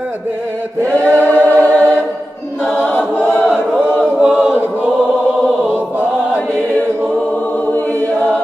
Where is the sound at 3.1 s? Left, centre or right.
Left.